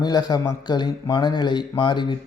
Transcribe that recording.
தமிழக மக்களின் மனநிலை மாறிவிட்டது.